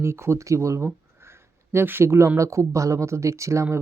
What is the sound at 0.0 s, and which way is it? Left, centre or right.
Speech, right.